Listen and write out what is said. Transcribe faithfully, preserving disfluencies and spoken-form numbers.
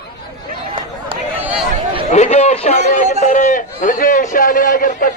ವಿಜಯಶಾಲಿಯಾಗಿದ್ದಾರೆ. ವಿಜಯಶಾಲಿಯಾಗಿರ್ತಕ್ಕ.